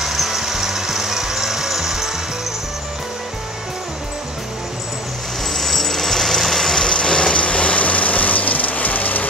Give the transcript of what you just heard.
(no speech)